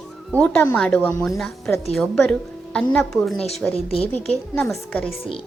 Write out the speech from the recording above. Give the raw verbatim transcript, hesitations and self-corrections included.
ಊಟ ಮಾಡುವ ಮುನ್ನ ಪ್ರತಿಯೊಬ್ಬರು ಅನ್ನಪೂರ್ಣೇಶ್ವರಿ ದೇವಿಗೆ ನಮಸ್ಕರಿಸಿ.